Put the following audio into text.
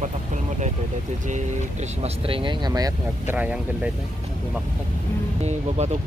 Patakol mo dito, dito di Christmas tree ngay nga mayat nga triangle dito. Dumakpat. Babatog.